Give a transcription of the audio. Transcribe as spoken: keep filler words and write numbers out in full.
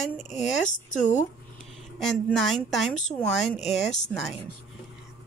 Is two, and nine times one is nine.